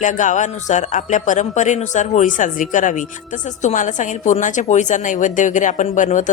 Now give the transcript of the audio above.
गावानुसार, आपल्या परंपरेनुसार होळी साजरी करावी. तसंच तुम्हाला सांगेल, पुरणाच्या पोळीचा नैवेद्य वगैरे आपण बनवत.